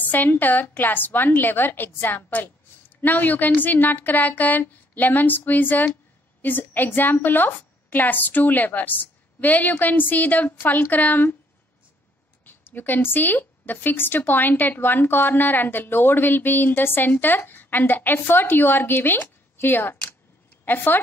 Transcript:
Center, class 1 lever example. Now you can see nutcracker, lemon squeezer is example of class 2 levers. Where you can see the fulcrum, you can see the fixed point at one corner and the load will be in the center and the effort you are giving here. Effort.